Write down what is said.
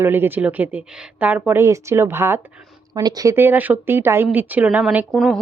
লেগেছিলো খেতে। তারপরে এসেছিলো ভাত। মানে খেতে এরা সত্যিই টাইম দিচ্ছিলো না, মানে কোনো।